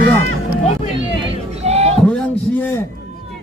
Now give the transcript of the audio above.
고양시의.